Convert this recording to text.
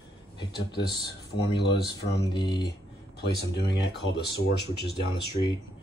Picked up this formulas from the place I'm doing it called The Source, which is down the street.